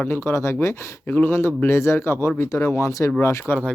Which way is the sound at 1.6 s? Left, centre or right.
Left.